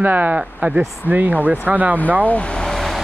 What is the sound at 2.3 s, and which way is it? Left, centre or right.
Speech, left.